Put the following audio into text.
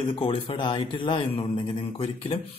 ഇത് ക്വാളിഫൈഡ് ആയിട്ടില്ല എന്നുണ്ടെങ്കിൽ നിങ്ങൾക്ക് ഒരിക്കലും